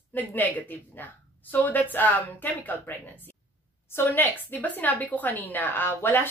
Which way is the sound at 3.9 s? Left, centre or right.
Left.